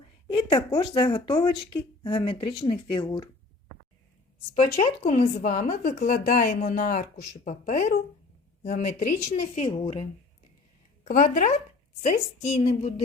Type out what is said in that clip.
І також заготовочки геометричних фігур. Спочатку ми з вами викладаємо на аркуші паперу геометричні фігури. Квадрат – це стіни будинку.